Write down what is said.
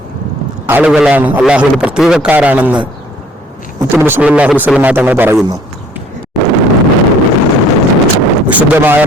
ആളുകളാണ്, അള്ളാഹുവിന്റെ പ്രത്യേകക്കാരാണെന്ന് മുത്തുനബി സല്ലല്ലാഹു അലൈഹി വസല്ലമ തങ്ങൾ പറയുന്നു. വിശുദ്ധമായ